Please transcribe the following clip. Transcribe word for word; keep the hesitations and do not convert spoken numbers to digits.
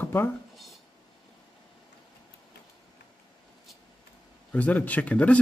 Or is that a chicken? That is.